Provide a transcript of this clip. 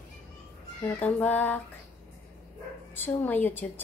Welcome back to my YouTube.